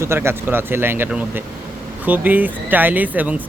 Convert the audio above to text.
সুতার কাজ করা আছে লেহেঙ্গাটার মধ্যে, খুবই স্টাইলিশ এবং।